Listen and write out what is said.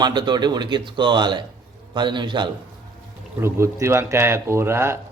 మంటతోటి ఉడికించుకోవాలి 10 నిమిషాలు. ఇప్పుడు గుత్తి వంకాయ కూర.